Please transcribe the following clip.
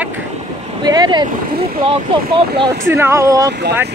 We added 2 blocks or 4 blocks in our walk, but